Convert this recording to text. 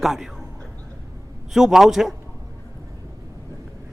કાઢ્યું. શું ભાવ છે?